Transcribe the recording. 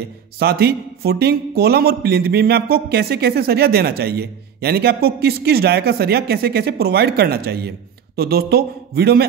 साथ ही footing, column और plinth beam में आपको कैसे कैसे सरिया देना चाहिए, यानी कि आपको किस किस डाया का सरिया कैसे कैसे प्रोवाइड करना चाहिए। तो दोस्तों वीडियो में